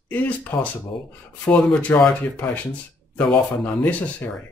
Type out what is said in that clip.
is possible for the majority of patients, though often unnecessary.